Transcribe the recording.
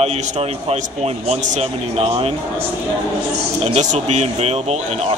Value starting price point $179, and this will be available in